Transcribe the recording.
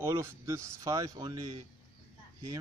All of this five, only him.